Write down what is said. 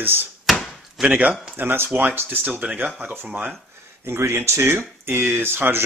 Is vinegar, and that's white distilled vinegar I got from Myer. Ingredient 2 is hydrogen.